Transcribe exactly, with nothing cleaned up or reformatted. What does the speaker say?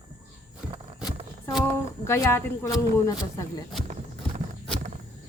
So, gayatin ko lang muna to saglit.